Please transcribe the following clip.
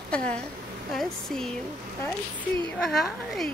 I see you. I see you. Hi.